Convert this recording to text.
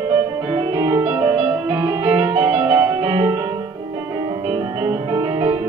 (no speech)